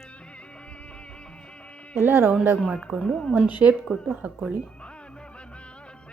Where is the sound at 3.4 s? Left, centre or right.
Right.